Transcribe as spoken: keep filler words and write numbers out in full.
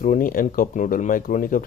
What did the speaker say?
Macaroni and cup noodle. Macaroni का।